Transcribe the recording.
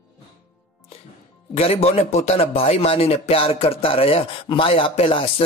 ગરીબોને પોતાના ભાઈ માનીને પ્યાર કરતા રહ્યા. માએ આપેલા.